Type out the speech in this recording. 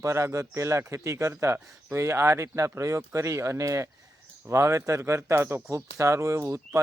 પરંપરાગત પહેલાં ખેતી કરતા તો એ આ રીતના પ્રયોગ કરી અને વાવેતર કરતા તો ખૂબ સારું એવું ઉત્પાદન.